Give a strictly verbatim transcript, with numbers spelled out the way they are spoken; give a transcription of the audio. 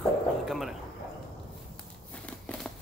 Con la cámara.